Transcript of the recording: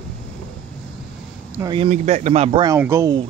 All right, let me get back to my brown gold.